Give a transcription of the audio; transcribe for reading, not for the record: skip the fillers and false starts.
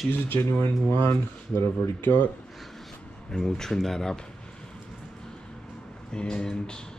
Use a genuine one that I've already got, and we'll trim that up. And